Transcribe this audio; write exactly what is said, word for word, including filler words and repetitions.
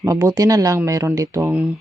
Mabuti na lang mayroon ditong.